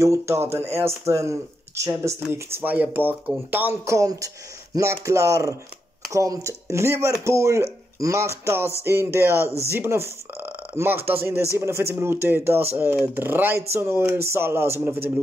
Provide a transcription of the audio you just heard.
Jota den ersten Champions League Zweierpack und dann kommt, na klar, kommt Liverpool, macht das in der 47 Minute das 3:0, Salah 47 Minute.